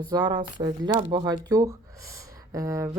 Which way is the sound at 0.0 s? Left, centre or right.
Centre.